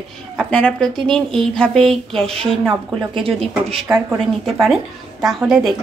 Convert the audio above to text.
আপনারা প্রতিদিন এইভাবেই গ্যাসের নবগুলোকে যদি পরিষ্কার করে নিতে পারেন তাহলে দেখবেন।